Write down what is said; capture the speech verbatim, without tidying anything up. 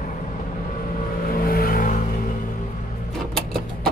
(no speech)